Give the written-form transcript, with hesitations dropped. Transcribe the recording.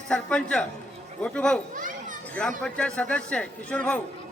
सरपंच गोटूभाऊ, ग्रामपंचायत सदस्य किशोरभाऊ.